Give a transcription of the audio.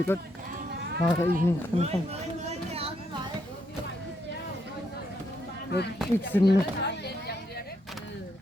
รถ มาอีกหนึ่งคันครับ รถอีกสนุก